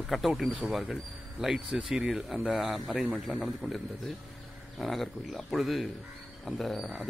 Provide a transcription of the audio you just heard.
Cut out என்று சொல்வார்கள், lights, serial அந்த அரேஞ்ச்மெண்ட்லாம் நடந்து கொண்டிருந்தது நாகர்கோவில். அப்பொழுது அந்த